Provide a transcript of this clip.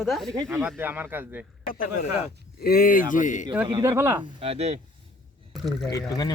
আবার দে, আমার কাছ দে। এই যে। এবার কি দিদার ফেলা? হ্যাঁ, দে। একটুখানি।